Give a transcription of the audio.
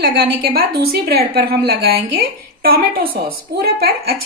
लगाने के बाद दूसरी ब्रेड पर हम लगाएंगे टोमेटो सॉस। पूरे पर अच्छे।